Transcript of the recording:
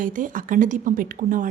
అయితే అఖండ దీపం పెట్టుకున్న.